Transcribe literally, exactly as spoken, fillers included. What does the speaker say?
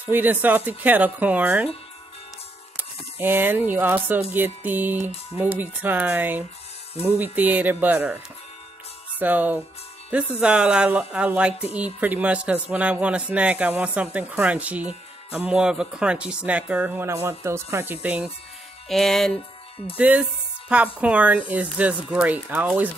Sweet and salty kettle corn. And you also get the movie time, movie theater butter. So this is all I, I like to eat pretty much, 'cause when I want a snack, I want something crunchy. I'm more of a crunchy snacker when I want those crunchy things. And this popcorn is just great. I always